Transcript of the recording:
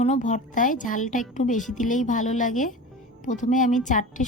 কোনো ভর্তায় ঝালটা একটু বেশি দিলেই ভালো লাগে। প্রথমে আমি 4টে